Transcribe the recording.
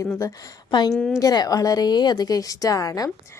ഭയങ്കര വളരെയധികം ഇഷ്ടമാണ്.